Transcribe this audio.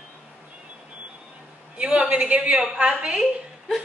You want me to give you a puppy?